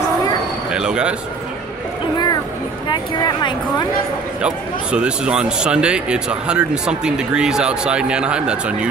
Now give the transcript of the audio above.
Hello, guys. And we're back here at MineCon. Yep. So this is on Sunday. It's 100 and something degrees outside in Anaheim. That's unusual.